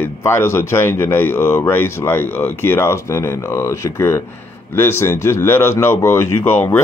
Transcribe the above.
Fighters are changing their race like Kid Austin and Shakur. Listen, just let us know, bro. Is you gonna